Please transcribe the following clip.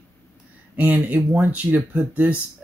And it wants you to put this